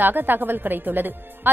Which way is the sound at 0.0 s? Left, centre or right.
Right.